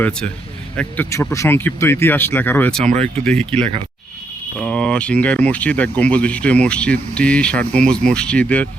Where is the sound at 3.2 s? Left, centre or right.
Centre.